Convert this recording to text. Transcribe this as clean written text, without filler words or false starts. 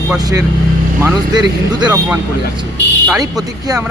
ভারতবর্ষের মানুষদের, হিন্দুদের অপমান করে যাচ্ছে। তারই প্রতিক্রিয়া আমরা।